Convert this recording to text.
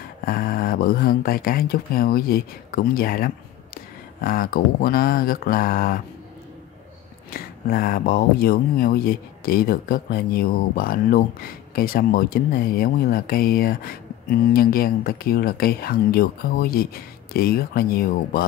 Bự hơn tay cái chút nha quý vị, cũng dài lắm. Củ của nó rất là bổ dưỡng nha quý vị, trị được rất là nhiều bệnh luôn. Cây sâm bồ chính này giống như là cây nhân gian người ta kêu là cây thần dược đó quý vị, trị rất là nhiều bệnh.